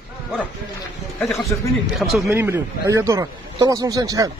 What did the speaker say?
ورا هذه 85. 85 مليون. هيا دورها 305 شحال؟